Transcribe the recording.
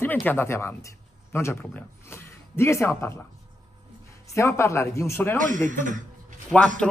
Altrimenti andate avanti, non c'è problema. Di che stiamo a parlare? Stiamo a parlare di un solenoide di 4